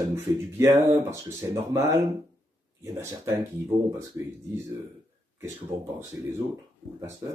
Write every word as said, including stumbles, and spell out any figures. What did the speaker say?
Nous fait du bien, parce que c'est normal. Il y en a certains qui y vont parce qu'ils se disent euh, qu'est-ce que vont penser les autres ou le pasteur.